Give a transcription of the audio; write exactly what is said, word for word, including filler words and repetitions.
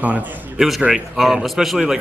Opponents? It was great, um, especially like.